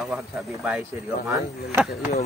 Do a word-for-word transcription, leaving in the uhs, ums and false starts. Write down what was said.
Tawag sa mi bay seryo man. Iyo.